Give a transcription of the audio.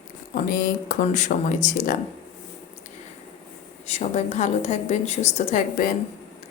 অনেকক্ষণ সময় ছিলাম। সবাই ভালো থাকবেন, সুস্থ থাকবেন।